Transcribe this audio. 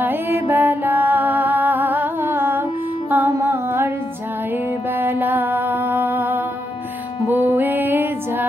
বেলা, আমার যায় বেলা, বয়ে যায়।